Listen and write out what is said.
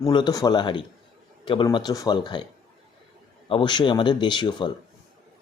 মূলত ফলাহারী, কেবলমাত্র ফল খায়, অবশ্যই আমাদের দেশীয় ফল।